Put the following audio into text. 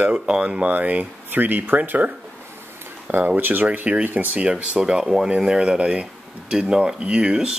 Out on my 3D printer, which is right here. You can see I've still got one in there that I did not use.